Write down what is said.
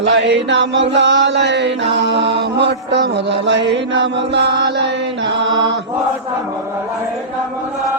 లైన మొగలాలైనా, మొట్టమొదలైన మొగలాలైనా.